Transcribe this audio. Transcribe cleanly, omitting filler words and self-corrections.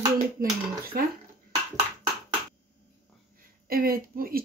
Unutmayın lütfen. Evet, bu.